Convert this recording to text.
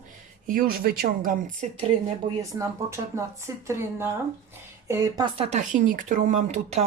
Już wyciągam cytrynę, bo jest nam potrzebna cytryna. Pasta tahini, którą mam tutaj.